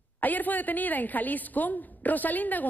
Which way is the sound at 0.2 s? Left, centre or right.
Left.